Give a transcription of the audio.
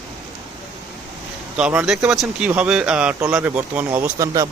তো আপনারা দেখতে পাচ্ছেন কিভাবে ট্রলারের বর্তমান অবস্থানটা।